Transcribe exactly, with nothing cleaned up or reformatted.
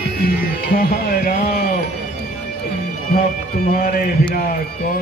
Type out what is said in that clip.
हाय राम, अब तुम्हारे बिना कौन।